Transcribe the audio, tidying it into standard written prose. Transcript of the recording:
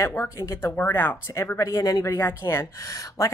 Network and get the word out to everybody and anybody I can. Like